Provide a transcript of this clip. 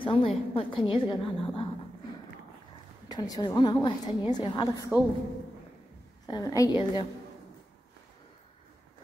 It's only like 10 years ago now, not that. 2021, aren't we? 10 years ago. I left school. 7, 8 years ago.